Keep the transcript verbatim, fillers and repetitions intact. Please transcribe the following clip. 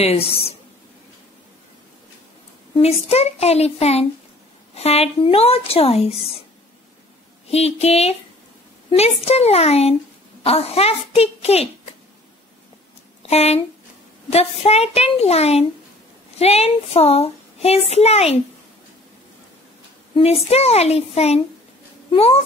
Mister Elephant had no choice. He gave Mister Lion a hefty kick, and the frightened lion ran for his life. Mister Elephant moved.